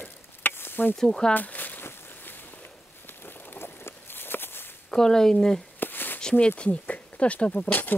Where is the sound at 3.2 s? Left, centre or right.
Left.